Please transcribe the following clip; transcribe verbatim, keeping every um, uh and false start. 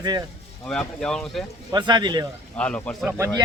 હવે આપણે જવાનું છે પ્રસાદી લેવા. હાલો, પ્રસાદ લેવા.